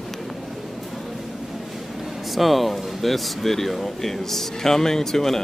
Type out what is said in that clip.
So, this video is coming to an